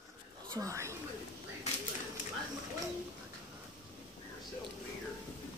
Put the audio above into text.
Sorry.